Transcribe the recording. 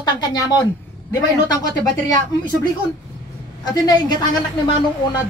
Utang kaniamon. Di ba inutangko ti baterya? Isublikon. Ati na, inggatangannak ni Manong Unad.